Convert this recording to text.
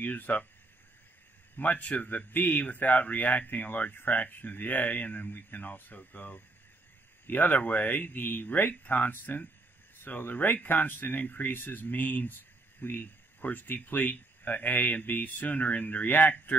Use up much of the B without reacting a large fraction of the A, and then we can also go the other way. The rate constant, so the rate constant increases means we, of course, deplete A and B sooner in the reactor.